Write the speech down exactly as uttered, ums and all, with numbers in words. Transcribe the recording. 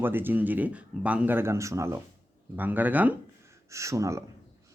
জিঞ্জিরে bunker গান শোনালো, bunker গান শোনালো।